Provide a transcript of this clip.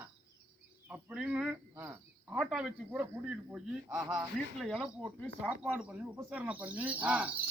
அப்படின்னு ஆட்டோ வச்சு கூட கூட்டிகிட்டு போய் வீட்டுல இலை போட்டு சாப்பாடு பண்ணி உபசரணை பண்ணி.